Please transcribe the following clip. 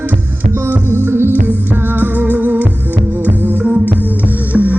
บ่มีเศร้า